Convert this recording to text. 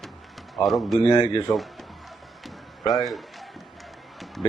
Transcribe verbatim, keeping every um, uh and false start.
আরব দুনিয়ায় যেসব প্রায়।